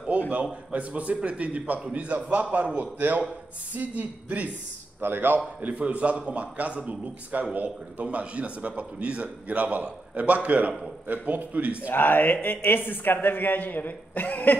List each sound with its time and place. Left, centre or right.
0.7 s a man's voice: right
5.0 s a man's voice: right
5.6 s a man's voice: right
11.9 s speech: left